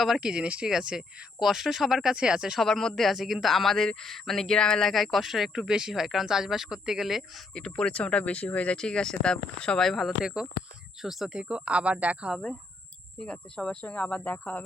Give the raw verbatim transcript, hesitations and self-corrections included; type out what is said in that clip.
আবার কী জিনিস, ঠিক আছে? কষ্ট সবার কাছে আছে, সবার মধ্যে আছে, কিন্তু আমাদের মানে গ্রাম এলাকায় কষ্ট একটু বেশি হয়, কারণ চাষবাস করতে গেলে একটু পরিশ্রমটা বেশি হয়ে যায়, ঠিক আছে? তা সবাই ভালো থেকো, সুস্থ থেকো, আবার দেখা হবে, ঠিক আছে? সবার সঙ্গে আবার দেখা হবে।